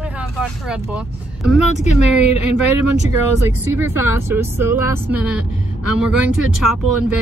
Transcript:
I have vodka Red Bull. I'm about to get married. I invited a bunch of girls like super fast. It was so last minute. We're going to a chapel in Vegas.